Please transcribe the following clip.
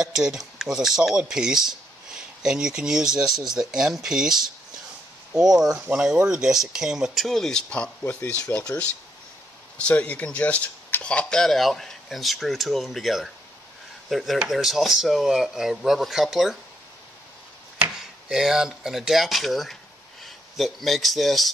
With a solid piece, and you can use this as the end piece, or when I ordered this, it came with two of these pump with these filters, so you can just pop that out and screw two of them together. There's also a rubber coupler and an adapter that makes this.